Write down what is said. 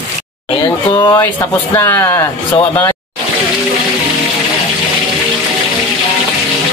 Ayan, koys, tapos na. So, abangan.